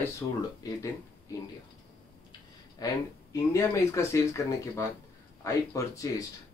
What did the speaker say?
I sold it in India and India में इसका sales करने के बाद I purchased.